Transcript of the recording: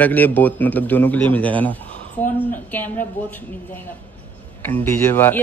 के लिए बहुत, मतलब दोनों के लिए मिल जाएगा ना? Phone camera both मिल जाएगा। डीजे।